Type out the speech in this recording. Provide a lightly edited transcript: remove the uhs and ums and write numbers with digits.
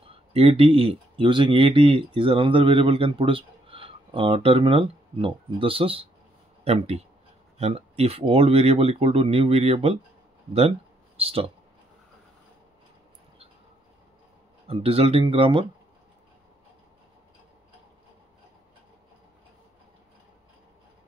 ADE, using ADE, is there another variable can produce terminal? No, this is empty. And if old variable equal to new variable, then stop. And resulting grammar.